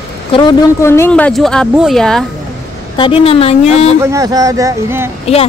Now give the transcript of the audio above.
Kerudung kuning baju abu ya. Tadi namanya. Pokoknya saya ada ini. Iya.